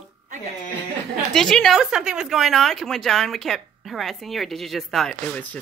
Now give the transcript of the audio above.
Okay. Did you know something was going on when John kept harassing you, or did you just thought it was just